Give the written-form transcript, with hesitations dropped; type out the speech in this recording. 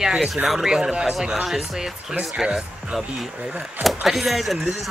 Okay, so now I'm gonna go ahead and apply some lashes, honestly, it's cute. Mascara, and I'll be right back. Okay guys, and this is